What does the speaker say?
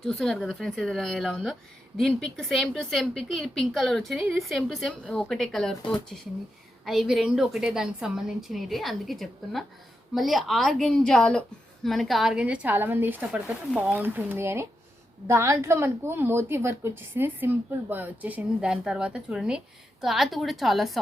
చూస్తున్నారు కదా ఫ్రెండ్స్, ఇది ఎలా ఉందో. దీని pic same to same pic. ఇది పింక్ కలర్ వచ్చింది, ఇది same to same ఒకటే కలర్తో వచ్చేసింది. ఇవి రెండు ఒకటే దానికి సంబంధించినవి, అందుకే చెప్తున్నా. మళ్ళీ ఆర్గెంజాలో మనకి ఆర్గెంజా చాలామంది ఇష్టపడతారు, బాగుంటుంది అని. దాంట్లో మనకు మోతీ వర్క్ వచ్చేసింది, సింపుల్ వచ్చేసింది. దాని తర్వాత చూడండి, క్లాత్ కూడా చాలా.